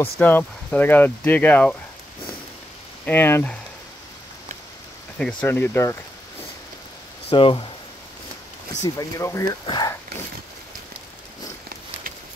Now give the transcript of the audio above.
Stump that I gotta dig out, and I think it's starting to get dark. So let's see if I can get over here.